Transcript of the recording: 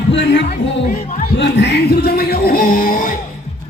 เพื่อนครับโอ้โหเพื่อนแทงสุดจะไม่โอ้โห